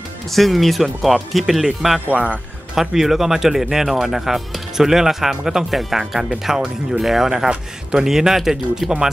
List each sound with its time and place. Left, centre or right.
0.3 s speech: centre
2.0 s speech: right
2.7 s speech: centre